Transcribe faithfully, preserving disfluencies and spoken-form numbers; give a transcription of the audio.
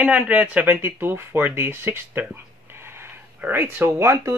hundred seventy-two for the sixth term. Alright, so one, two,